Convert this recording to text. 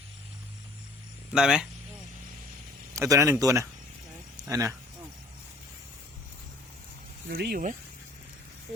ได้ไหม ไอตัวนั้นหนึ่งตัวนะ อันนะ ดูดิอยู่ไหม?